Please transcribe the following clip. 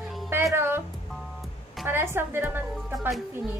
Pero, parehas lang din naman kapag finish.